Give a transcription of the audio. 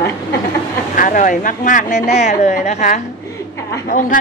อร่อยมากๆแน่ๆเลยนะคะ พระองค์ท่าน